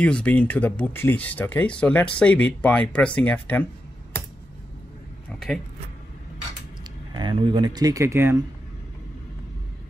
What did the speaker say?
USB into the boot list. Okay, so let's save it by pressing F10. Okay, and we're going to click again.